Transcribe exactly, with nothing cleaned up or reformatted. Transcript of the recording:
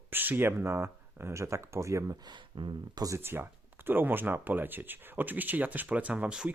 Przyjemna, że tak powiem, pozycja, którą można polecieć. Oczywiście ja też polecam Wam swój.